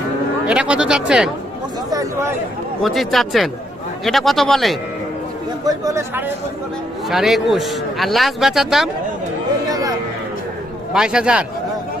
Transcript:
এটা কত চাচ্ছেন? 25 চাচ্ছেন। এটা কত বলে? 21.5। আর লাস্ট বেচার দাম 22,000।